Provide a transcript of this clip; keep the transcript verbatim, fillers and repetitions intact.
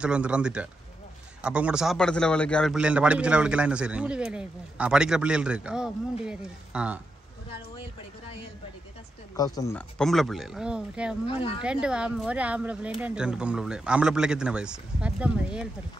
வந்து இறந்துட்டார். அப்போ உங்களோட சாப்பாடு செலவுகளுக்கு, அவர் பிள்ளைகள் படிப்பு செலவுகளுக்கெல்லாம் என்ன செய்றீங்க? கூலி வேலையை போகிறோம். ஆ, படிக்கிற பிள்ளைகள் இருக்கா? ஓ, மூன்று பேர் இருக்கு. ஆ, கஷ்டம் தான். பொம்பளை பிள்ளைகள்? ஓ, மூணு, ரெண்டு ஒரு ஆம்பளை பிள்ளைங்க, ரெண்டு ரெண்டு பொம்பளை பிள்ளை. ஆம்பளை பிள்ளைக்கு எத்தனை வயசு? பத்தொன்பது, ஏழு படிக்கும்.